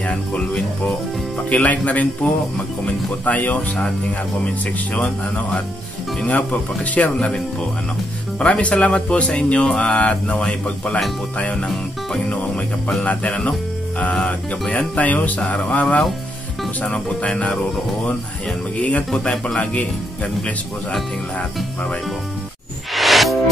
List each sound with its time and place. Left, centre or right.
0.5 s speech: centre
1.5 s speech: left
4.9 s speech: left
8.4 s speech: left
12.3 s speech: left
14.7 s speech: left
18.8 s speech: left
22.9 s music: centre